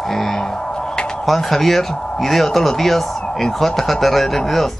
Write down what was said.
Juan Javier, video todos los días en JJR32.